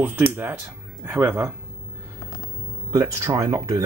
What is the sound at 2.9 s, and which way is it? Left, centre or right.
Speech, right.